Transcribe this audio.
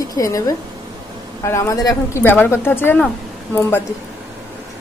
খেয়ে নেবে। আর আমাদের এখন কি ব্যবহার করতে হচ্ছে জানো? মোমবাতি।